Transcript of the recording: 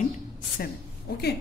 7. Okay.